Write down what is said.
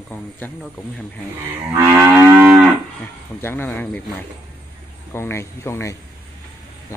Con trắng đó cũng 22. Con trắng nó đang ăn miệt mài. Con này với con này.